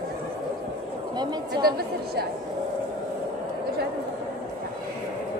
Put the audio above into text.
Mehmetcan. هذا بس رجعت.